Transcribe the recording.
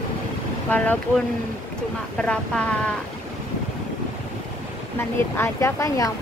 Walaupun cuma berapa menit aja kan, yang